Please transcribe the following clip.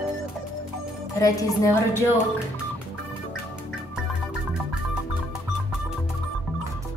Red is never a joke.